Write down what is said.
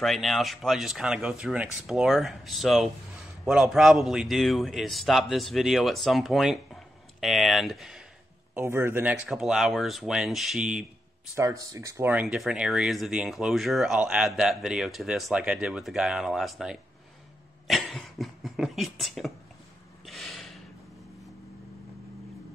Right now, she'll probably just kind of go through and explore. So what I'll probably do is stop this video at some point, and over the next couple hours when she starts exploring different areas of the enclosure, I'll add that video to this like I did with the Guyana last night. What are you doing?